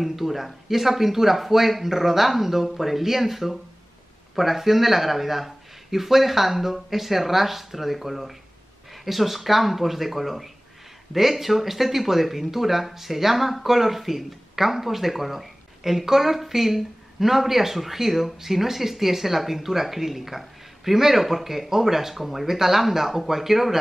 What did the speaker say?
Pintura, y esa pintura fue rodando por el lienzo por acción de la gravedad y fue dejando ese rastro de color, esos campos de color. De hecho, este tipo de pintura se llama color field, campos de color. El color field no habría surgido si no existiese la pintura acrílica. Primero, porque obras como el Beta Lambda o cualquier obra